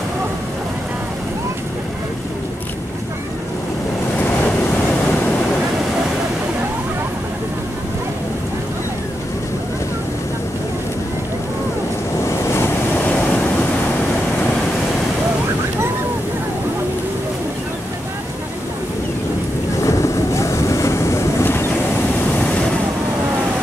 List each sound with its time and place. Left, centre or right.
12.3 s waves: left
19.8 s boat: left